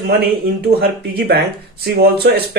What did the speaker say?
Money into her piggy bank, she also